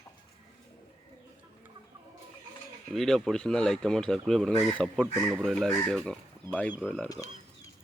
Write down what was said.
Video பிடிச்சிருந்தா like, comment, subscribe பண்ணுங்கள். கொஞ்சம் சப்போர்ட் பண்ணுங்கள் ப்ரோ எல்லா வீடியோவுக்கும். பாய் ப்ரோ எல்லாருக்கும்.